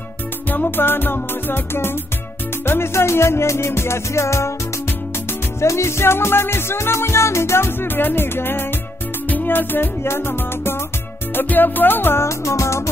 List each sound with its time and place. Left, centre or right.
0.7 s music: left
5.6 s music: left
11.3 s music: left
12.3 s music: left